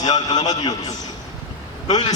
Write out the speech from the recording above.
Yargılama diyoruz. Öyle.